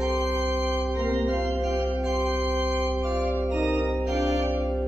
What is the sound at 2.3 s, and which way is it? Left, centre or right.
Organ, right.